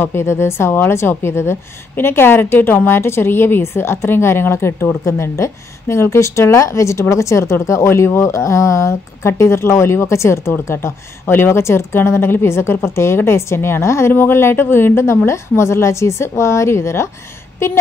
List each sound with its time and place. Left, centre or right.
0.0 s a woman's voice: left